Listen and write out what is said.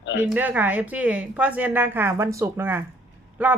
ดินเด้อค่ะ FC พ่อเซียนนาค่ะ วันศุกร์เนาะค่ะ รอบ